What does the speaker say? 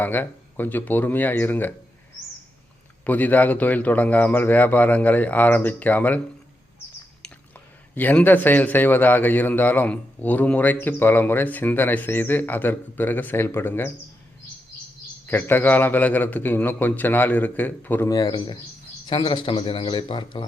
கொஞ்சம் பொறுமையாக இருங்க. புதிதாக தொழில் தொடங்காமல், வியாபாரங்களை ஆரம்பிக்காமல், எந்த செயல் செய்வதாக இருந்தாலும் ஒரு முறைக்கு பல முறை சிந்தனை செய்து அதற்கு பிறகு செயல்படுங்க. கெட்ட காலம் விலகிறதுக்கு இன்னும் கொஞ்ச நாள் இருக்குது, பொறுமையாக இருங்க. சந்திராஷ்டம தினங்களை பார்க்கலாம்.